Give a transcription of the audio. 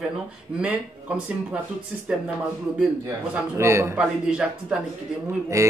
Non, men kòmsi m pran tout sistèm nan m anglobe l. Bon sa m di w la, ou konn pale de Jacques Titanic ki te mouri,